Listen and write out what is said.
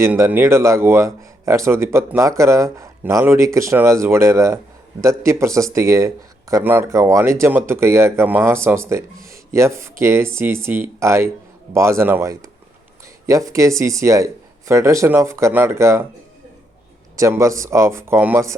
ಯಿಂದ ನೀಡಲಾಗುವ 2024ರ ನಾಲ್ವಡಿ ಕೃಷ್ಣರಾಜ ಒಡೆಯರ ದತ್ತಿ ಪ್ರಶಸ್ತಿಗೆ ಕರ್ನಾಟಕ ವಾಣಿಜ್ಯ ಮತ್ತು ಕೈಗಾರಿಕಾ ಮಹಾಸಂಸ್ಥೆ FKCCI ಭಾಜನವಾಯಿತು. FKCCI, Federation of Karnataka Chambers of Commerce.